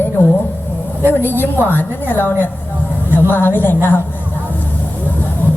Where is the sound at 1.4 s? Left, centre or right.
Left.